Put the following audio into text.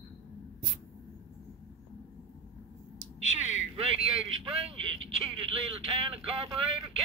Shoot, Radiator Springs is the cutest little town in Carburetor.